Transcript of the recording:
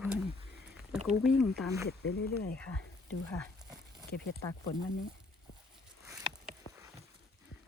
แล้วก็วิ่งตามเห็ดไปเรื่อยๆค่ะ ดูค่ะ เก็บเห็ดตากฝนวันนี้